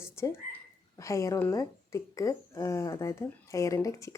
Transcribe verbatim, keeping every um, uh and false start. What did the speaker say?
Just hair ഒന്ന് തിക്ക്, അതായത് ഹെയറിന്റെ.